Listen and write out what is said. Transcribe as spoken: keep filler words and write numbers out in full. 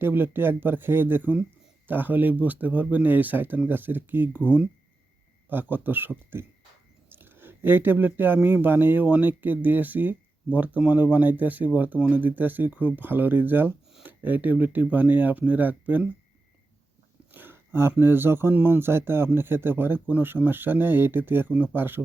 ট্যাবলেটটি একবার খেয়ে দেখুন, তাহলেই বুঝতে পারবেন এই শয়তান গাছের কি গুণ বা কত শক্তি। এই ট্যাবলেটটি আমি বানিয়ে অনেককে দিয়েছি, বর্তমানে বানাইতেছি, বর্তমানে দিতেছি, খুব ভালো রেজাল্ট। এই ট্যাবলেটটি বানিয়ে আপনি রাখবেন, আপনি যখন মন চায় তা আপনি খেতে পারেন, কোনো সমস্যা নেই। এটিতে কোনো পার্শ্ব।